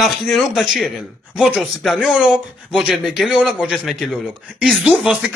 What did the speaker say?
Նախկինների օրոք դա չի եղել։ Ոչ Օսիպյանի օրոք, ոչ էլ մեկելի օրոք, ոչ էս մեկելի օրոք։ Իսկ դու։